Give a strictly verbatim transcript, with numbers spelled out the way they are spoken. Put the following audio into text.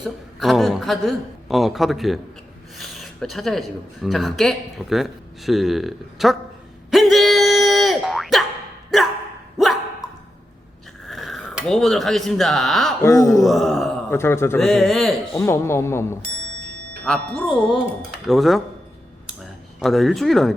있어? 카드 어. 카드. 어, 카드키. 그거 찾아야 지금. 음. 자, 갈게. 오케이. 시작. 핸드 따! 라! 와! 먹어보도록 하겠습니다. 어, 우와. 어, 잠깐, 잠깐, 잠깐. 왜? 엄마, 엄마, 엄마, 엄마. 아, 불어. 여보세요? 아, 나 일중이라니까.